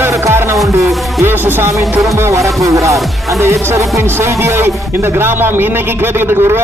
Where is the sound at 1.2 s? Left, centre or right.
Right.